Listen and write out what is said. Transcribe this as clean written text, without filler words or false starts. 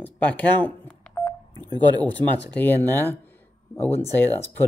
Let's back out. We've got it automatically in there. I wouldn't say that's put